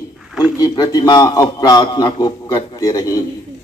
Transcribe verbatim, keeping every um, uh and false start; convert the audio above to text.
उनकी प्रतिमा और प्रार्थना को करते रहें।